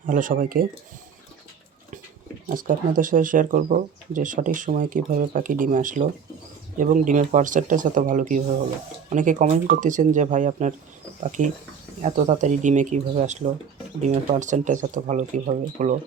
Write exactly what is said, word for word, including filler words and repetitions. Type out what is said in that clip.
Hello সবাইকে, আজকে আপনাদের সাথে শেয়ার করব যে সঠিক সময় কীভাবে পাখি ডিমে আসলো এবং ডিমের পার্সেন্টেজ এত ভালো কীভাবে হলো। অনেকে কমেন্ট করতেছেন যে ভাই আপনার পাখি এত তাড়াতাড়ি ডিমে কীভাবে আসলো, ডিমের পার্সেন্টেজ এত ভালো কীভাবে হলো।